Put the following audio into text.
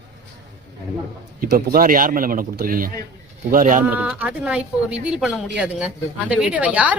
இப்போ புகார் யார் மேலே மேடம் கொடுத்துருக்கீங்க? புகார் யார் மேலே? அது நான் இப்போ ரிவீல் பண்ண முடியாதுங்க. அந்த வீடியோவை யார்